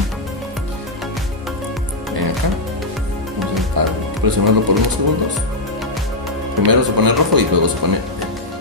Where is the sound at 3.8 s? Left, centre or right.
Right.